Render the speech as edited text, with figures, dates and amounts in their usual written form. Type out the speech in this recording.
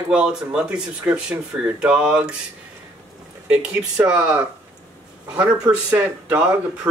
Well, it's a monthly subscription for your dogs. It keeps 100% dog approved.